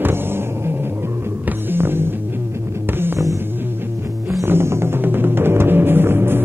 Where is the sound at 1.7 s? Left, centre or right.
Right.